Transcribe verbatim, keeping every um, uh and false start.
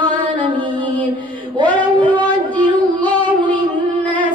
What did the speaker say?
العالمين. ولو يعجل الله للناس.